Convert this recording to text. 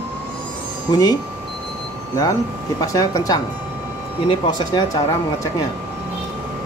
Bunyi dan kipasnya kencang. Ini prosesnya cara mengeceknya.